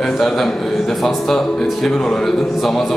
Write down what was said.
Evet Erdem, defansta etkili bir rol oynadın. Zaman zaman